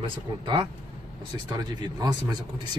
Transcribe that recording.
Começa a contar nossa história de vida. Nossa, mas aconteceu.